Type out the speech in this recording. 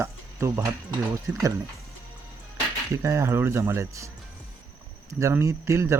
तो भात व्यवस्थित करणे. ते काय हळूहळू जमालेच. जरा मी तेल जरा.